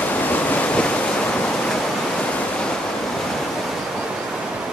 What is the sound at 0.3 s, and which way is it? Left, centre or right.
Waves, centre.